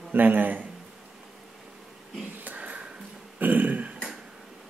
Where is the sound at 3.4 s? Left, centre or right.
Right.